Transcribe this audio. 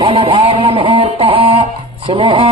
ధారణ ముహూర్తః.